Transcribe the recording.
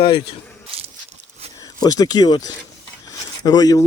Ось такі от рої.